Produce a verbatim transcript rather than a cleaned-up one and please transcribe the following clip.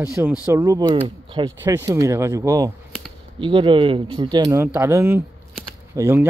칼슘, soluble 칼슘이래 가지고 이거를 줄 때는 다른 영양.